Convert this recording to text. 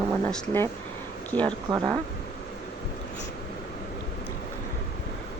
মেহমান আসলে কি আর করা।